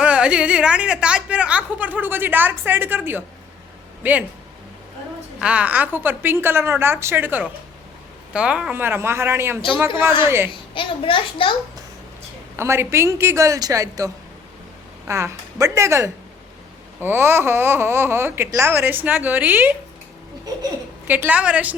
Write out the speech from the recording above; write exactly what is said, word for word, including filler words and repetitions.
હજી હજી રાણીને તાજ પહેરો. આંખ ઉપર થોડુંક હજી ડાર્ક શેડ કરી દ્યો બેન. હા, આંખ ઉપર પિંક કલરનો ડાર્ક શેડ કરો તો અમારા મહારાણી આમ ચમકવા જોઈએ. એનું બ્રશ દઉં. અમારી પિંકી ગર્લ છે આજ તો. હા, બર્થડે ગર્લ. ઓહો હો હો, કેટલા વર્ષના ગોરી, કેટલા વર્ષ?